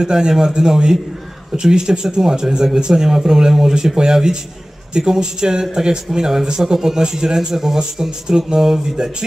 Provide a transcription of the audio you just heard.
Pytanie Martynowi. Oczywiście przetłumaczę, więc jakby co, nie ma problemu, może się pojawić. Tylko musicie, tak jak wspominałem, wysoko podnosić ręce, bo was stąd trudno widać.